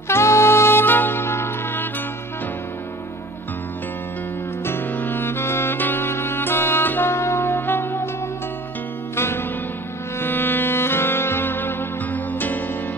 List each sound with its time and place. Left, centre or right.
0.1 s saxophone: left
4.6 s saxophone: left
9.1 s music: left